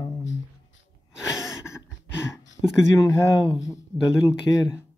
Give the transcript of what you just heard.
It's because you don't have the little kid.